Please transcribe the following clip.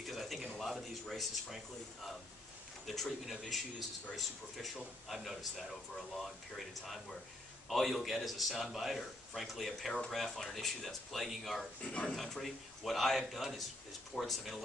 Because I think in a lot of these races, frankly, the treatment of issues is very superficial. I've noticed that over a long period of time where all you'll get is a soundbite or, frankly, a paragraph on an issue that's plaguing our country. What I have done is poured some intellectual